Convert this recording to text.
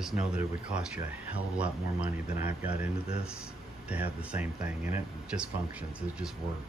Just know that it would cost you a hell of a lot more money than I've got into this to have the same thing, and it just functions, it just works.